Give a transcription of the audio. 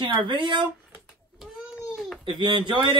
Our video. If you enjoyed